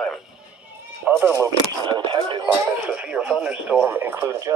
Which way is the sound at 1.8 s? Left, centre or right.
Right.